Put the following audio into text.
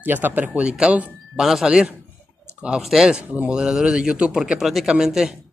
Y hasta perjudicados van a salir a ustedes, a los moderadores de YouTube, porque prácticamente.